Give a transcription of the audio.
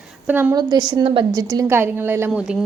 അപ്പോൾ നമ്മൾ ഉദ്ദേശിച്ചിരുന്ന ബഡ്ജറ്റിലും കാര്യങ്ങളിലെല്ലാം ഒതുങ്ങി.